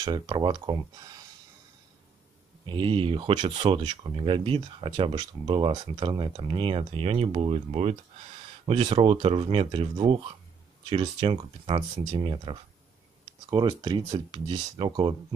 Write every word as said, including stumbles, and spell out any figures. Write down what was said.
Человек проводком и хочет соточку мегабит, хотя бы чтобы была с интернетом. Нет, ее не будет. Будет. Ну, здесь роутер в метре в двух, через стенку пятнадцать сантиметров. Скорость тридцать, пятьдесят, около.